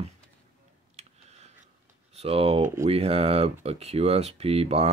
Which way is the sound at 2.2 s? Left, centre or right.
Right.